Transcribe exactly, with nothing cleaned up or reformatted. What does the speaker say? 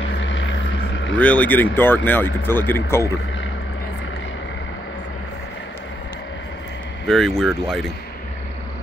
Really getting dark now. You can feel it getting colder. Very weird lighting.